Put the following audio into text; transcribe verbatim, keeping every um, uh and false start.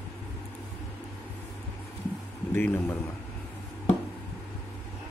दुई नम्बरमा।